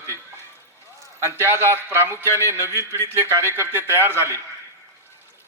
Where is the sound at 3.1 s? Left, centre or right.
Right.